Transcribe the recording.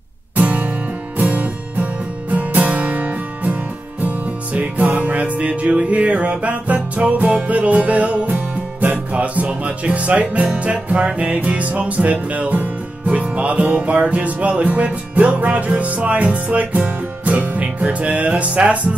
Say, comrades, did you hear about that towboat Little Bill that caused so much excitement at Carnegie's homestead mill? With model barges well equipped, Bill Rogers, sly and slick, took Pinkerton assassins.